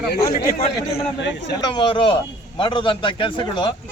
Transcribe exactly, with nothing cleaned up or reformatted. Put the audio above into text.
Madam ಅವರು ಮಾಡಿರೋದಂತ ಕೆಲಸಗಳು.